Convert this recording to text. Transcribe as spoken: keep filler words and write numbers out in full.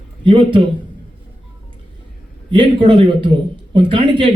ಇವತ್ತು ಏನು ಕೊಡೋದು? ಇವತ್ತು ಒಂದು ಕಾಣಿಕೆ.